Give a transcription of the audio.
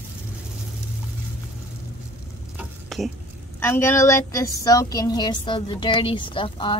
Okay. I'm gonna let this soak in here so the dirty stuff on.